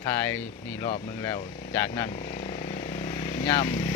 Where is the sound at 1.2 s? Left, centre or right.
Centre.